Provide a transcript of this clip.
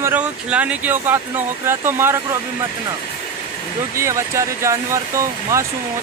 को खिलाने की औकात न हो रहा तो मारा करो अभी मत ना, क्योंकि ये बेचारे जानवर तो मासूम।